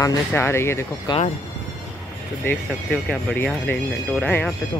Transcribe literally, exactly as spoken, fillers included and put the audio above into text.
सामने से आ रही है देखो कार, तो देख सकते हो क्या बढ़िया अरेंजमेंट हो रहा है यहाँ पे। तो।